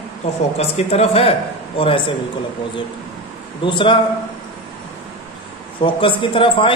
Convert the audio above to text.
तो फोकस की तरफ है और ऐसे बिल्कुल अपोजिट। दूसरा फोकस की तरफ आई।